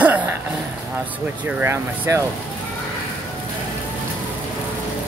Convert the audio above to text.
I'll switch it around myself.